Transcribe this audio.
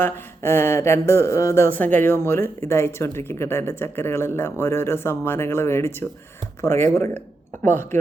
2 ദിവസം കഴിയുമ്പോൾ ഇത് അയച്ചുകൊണ്ടിരിക്കും കേട്ടോ. എന്റെ ചക്കരകളെല്ലാം ഓരോരോ സമ്മാനങ്ങൾ മേടിച്ചു പുറകെ പുറകെ ബാക്കി.